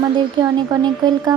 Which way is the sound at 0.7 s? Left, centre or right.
Centre.